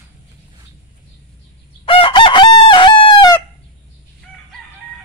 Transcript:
(no speech)